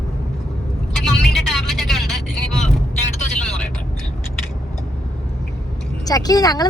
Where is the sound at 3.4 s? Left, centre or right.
Centre.